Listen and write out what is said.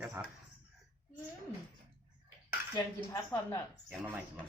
แต่ผัก แกงกินผักความน่ะ แกงหน่อไม้กินบ่